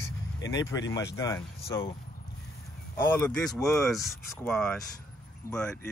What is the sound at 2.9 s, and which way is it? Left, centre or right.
Speech, centre.